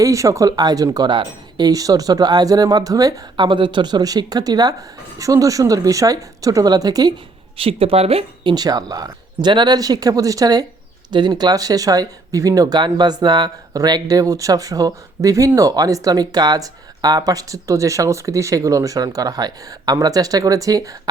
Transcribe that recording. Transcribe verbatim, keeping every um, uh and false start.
এই সকল আয়োজন করার। এই ছোটো ছোটো আয়োজনের মাধ্যমে আমাদের ছোটো ছোটো শিক্ষার্থীরা সুন্দর সুন্দর বিষয় ছোটোবেলা থেকেই শিখতে পারবে ইনশাআল্লাহ। জেনারেল শিক্ষা প্রতিষ্ঠানে যেদিন ক্লাস শেষ হয়, বিভিন্ন গান বাজনা, র্যাগ ডে উৎসব সহ বিভিন্ন অন ইসলামিক কাজ, পাশ্চাত্য যে সংস্কৃতি সেগুলো অনুসরণ করা হয়। আমরা চেষ্টা করেছি।